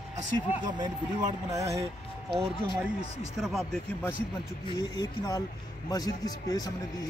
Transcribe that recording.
80 feet का main boulevard बनाया है। और जो हमारी इस तरफ आप देखें मस्जिद बन चुकी है, एक किनाल मस्जिद की स्पेस हमने दी।